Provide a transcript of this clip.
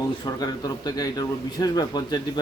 এবং সরকারের তরফ থেকে এটার উপর বিশেষভাবে পঞ্চায়েত।